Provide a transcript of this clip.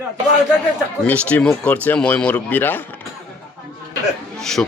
মিষ্টি মুখ করছে ময় মুরব্বীরা।